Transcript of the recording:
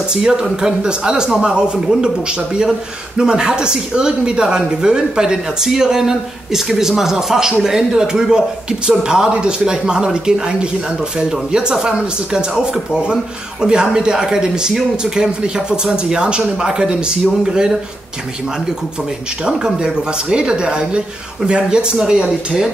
Und könnten das alles nochmal rauf und runter buchstabieren. Nur man hatte sich irgendwie daran gewöhnt, bei den Erzieherinnen ist gewissermaßen auf Fachschule Ende darüber, gibt es so ein paar, die das vielleicht machen, aber die gehen eigentlich in andere Felder. Und jetzt auf einmal ist das Ganze aufgebrochen und wir haben mit der Akademisierung zu kämpfen. Ich habe vor 20 Jahren schon über Akademisierung geredet. Die haben mich immer angeguckt, von welchem Stern kommt der, über was redet der eigentlich? Und wir haben jetzt eine Realität.